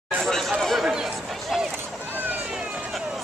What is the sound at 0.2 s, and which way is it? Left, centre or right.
Chatter, centre.